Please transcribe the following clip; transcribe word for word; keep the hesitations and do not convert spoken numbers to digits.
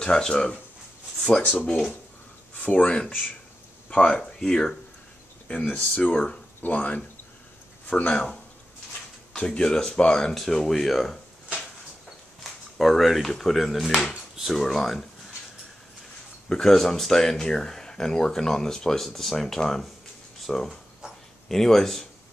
Attach a flexible four inch pipe here in this sewer line for now to get us by until we uh, are ready to put in the new sewer line, because I'm staying here and working on this place at the same time. So anyways.